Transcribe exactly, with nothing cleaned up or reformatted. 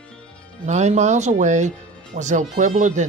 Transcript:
Nine miles away was El Pueblo de